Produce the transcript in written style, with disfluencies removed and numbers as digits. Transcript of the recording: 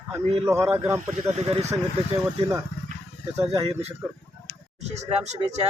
आम्ही लोहारा ग्रामपंचायत अधिकारी संघटनेच्या वतीनं त्याचा जाहीर निषेध करतो. विशेष ग्रामसभेच्या.